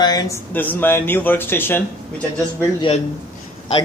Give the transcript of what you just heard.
Friends, this is my new workstation which I just built. I